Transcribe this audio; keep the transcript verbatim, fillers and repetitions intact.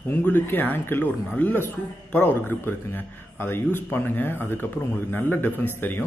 உங்களுக்கே ஆங்கிளில் ஒரு நல்ல சூப்பராக ஒரு grip இருக்குங்க. அதை யூஸ் பண்ணுங்கள். அதுக்கப்புறம் உங்களுக்கு நல்ல டிஃப்ரென்ஸ் தெரியும்.